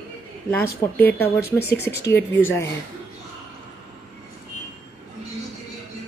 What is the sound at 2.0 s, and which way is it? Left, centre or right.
Speech, left.